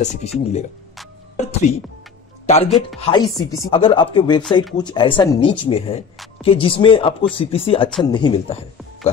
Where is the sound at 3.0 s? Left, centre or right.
Centre.